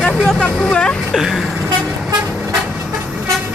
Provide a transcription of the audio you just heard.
Heb je wat dat hè?